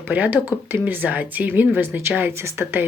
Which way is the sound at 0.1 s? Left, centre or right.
Right.